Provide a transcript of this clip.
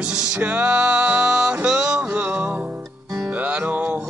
A shout of love. I don't.